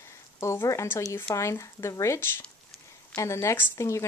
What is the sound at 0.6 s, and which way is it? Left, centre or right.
Speech, left.